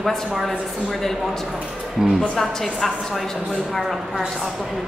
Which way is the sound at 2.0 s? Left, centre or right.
Centre.